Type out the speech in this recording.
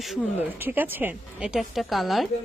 সুন্দর, ঠিক আছে? এটা একটা কালার।